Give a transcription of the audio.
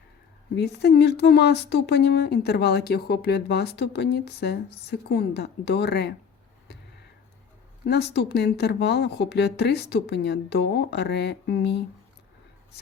Відстань між двома ступенями, інтервал, який охоплює два ступені, це секунда до ре. Наступний інтервал охоплює три ступеня до ре, мі.